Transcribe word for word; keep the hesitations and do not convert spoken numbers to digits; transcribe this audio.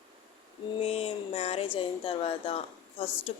మీ marriage అయిన తర్వాత first.